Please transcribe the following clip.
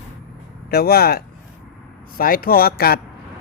แต่ว่า สายท่ออากาศ